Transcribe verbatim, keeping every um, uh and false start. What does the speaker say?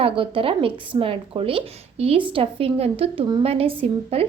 ಆಗೋ ಥರ ಮಿಕ್ಸ್ ಮಾಡ್ಕೊಳ್ಳಿ. ಈ ಸ್ಟಫಿಂಗ್ ಅಂತೂ ತುಂಬಾ ಸಿಂಪಲ್.